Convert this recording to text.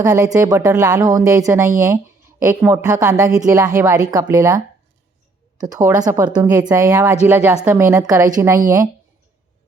घालायचं आहे, बटर लाल होऊन द्यायचं नाही आहे. एक मोठा कांदा घेतलेला आहे बारीक कापलेला, तर थोडासा परतून घ्यायचा आहे. ह्या भाजीला जास्त मेहनत करायची नाही आहे.